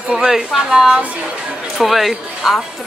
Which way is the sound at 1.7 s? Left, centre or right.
Centre.